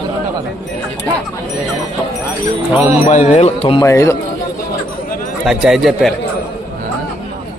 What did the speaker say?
90,000, 95, 1,05,000 చెప్పారు.